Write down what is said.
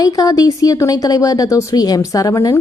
மஇகா தேசிய துணைத் தலைவர் டத்தோஸ்ரீ எம் சரவணன்,